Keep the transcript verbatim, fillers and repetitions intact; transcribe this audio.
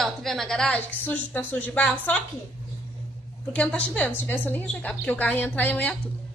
Ó, tá vendo a garagem? Que sujo, tá sujo de barro? Só aqui. Porque não tá chovendo. Se tivesse eu nem ia secar, porque o carro ia entrar e ia molhar tudo.